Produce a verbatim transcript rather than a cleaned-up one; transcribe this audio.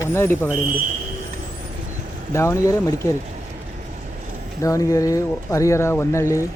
Honnali depot ಗಾಡಿ ನೋಡಿ. ದಾವಣಗೆರೆ, ಮಡಿಕೇರಿ, ದಾವಣಗೆರೆ, ಹರಿಹರ, ಹೊನ್ನಳ್ಳಿ.